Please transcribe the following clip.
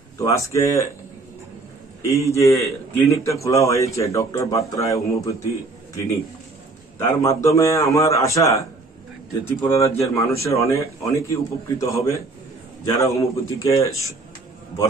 তো আজকে এই যে ক্লিনিকটা খোলা হয়েছে, ডক্টর বাত্রায় হোমিওপ্যাথি ক্লিনিক, তার মাধ্যমে আমার আশা যে ত্রিপুরা রাজ্যের মানুষের অনেকই উপকৃত হবে, যারা হোমিওপ্যাথিকে।